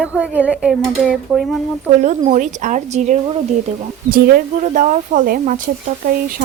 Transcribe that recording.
হয়ে গেলে এর মধ্যে পরিমাণ মতো হলুদ, মরিচ আর জিরের গুঁড়ো দিয়ে দেবো। জিরের গুঁড়ো দেওয়ার ফলে মাছের তরকারির